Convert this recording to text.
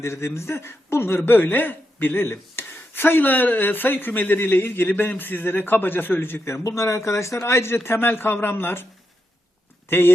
Değerlendirdiğimizde bunları böyle bilelim. Sayılar, sayı kümeleriyle ilgili benim sizlere kabaca söyleyeceklerim bunlar arkadaşlar. Ayrıca temel kavramlar,